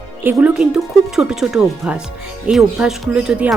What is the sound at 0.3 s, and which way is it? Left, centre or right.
Speech, centre.